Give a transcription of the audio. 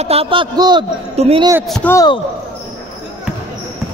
Tapat, good. 2 minutes, 2.